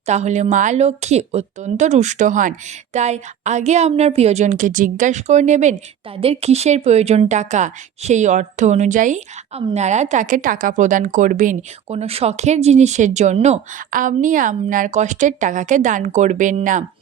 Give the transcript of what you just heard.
তাহলে মা লক্ষ্মী অত্যন্ত রুষ্ট হন। তাই আগে আপনার প্রিয়জনকে জিজ্ঞাসা করে নেবেন তাদের কিসের প্রয়োজন টাকা, সেই অর্থ অনুযায়ী আপনারা তাকে টাকা প্রদান করবেন। কোনো শখের জিনিসের জন্য আপনি আপনার কষ্টের টাকাকে দান করবেন না।